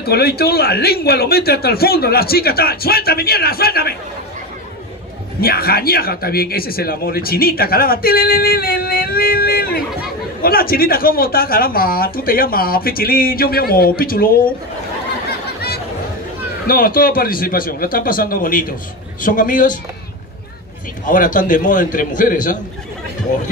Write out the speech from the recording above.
Y toda la lengua lo mete hasta el fondo. La chica está. ¡Suéltame, mierda, suéltame! Ñaja, ñaja, está bien. Ese es el amor. Chinita, caramba. Hola, chinita, ¿cómo está, caramba? Tú te llamas Pichilín, yo me llamo Pichulo. No, toda participación. La están pasando bonitos. ¿Son amigas? Sí. Ahora están de moda entre mujeres, ¿ah? Por